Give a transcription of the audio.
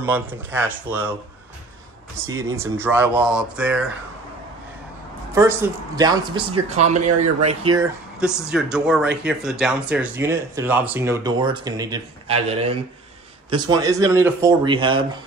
Month in cash flow. See, it needs some drywall up there. First, down, this is your common area right here. This is your door right here for the downstairs unit. There's obviously no door. It's gonna need to add that in. This one is gonna need a full rehab.